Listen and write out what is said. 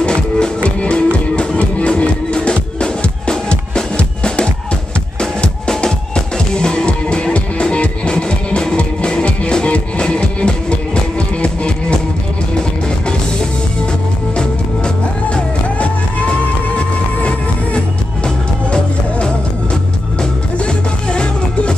Is anybody having a good